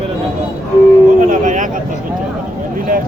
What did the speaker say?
হবে না ভাই, 71 করতে হবে না। নিলে।